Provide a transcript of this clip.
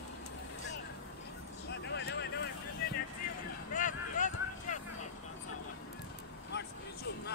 Давай, давай, давай, движение активно. Раз, раз, сейчас. Макс, к мячу, на.